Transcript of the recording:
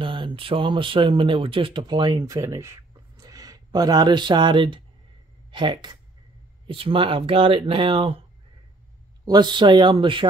Done. So I'm assuming it was just a plain finish. But I decided, heck, I've got it now. Let's say I'm the